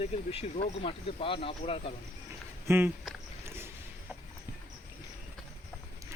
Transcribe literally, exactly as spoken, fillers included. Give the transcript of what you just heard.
থেকে বেশি রোগ মাটিতে পা না পড়ার কারণে। হুম।